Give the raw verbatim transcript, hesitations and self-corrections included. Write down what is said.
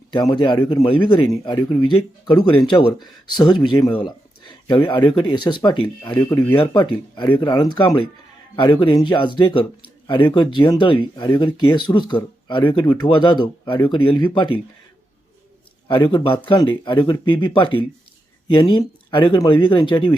त्यामध्ये ॲडव्होकेट मळवीकर यांनी ॲडव्होकेट विजय कडूकर यांच्यावर सहज विजय मिळवला. यावेळी advocate S S Patil, advocate V R Patil, advocate Anand Kamble, advocate N G Ajrekar, advocate G N Dalvi, advocate K S Suruskar, advocate Vithoba Jadhav, advocate L V Patil, advocate Bhatkhande, advocate P B Patil यांनी advocate Malvikar यांच्यासाठी.